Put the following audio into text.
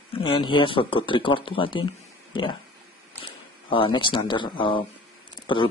And he has a good record too, I think. Yeah. Next another.